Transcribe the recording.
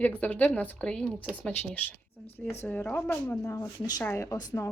Як завжди, в нас в країні це смачніше. З Лізою робимо, вона от мішає основу.